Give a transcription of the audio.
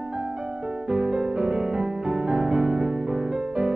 (no speech)